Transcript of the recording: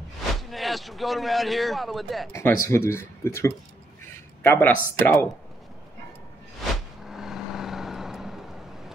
Mais uma do Cabra Astral.